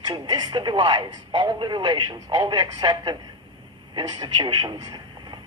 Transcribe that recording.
To destabilize all the relations, all the accepted institutions.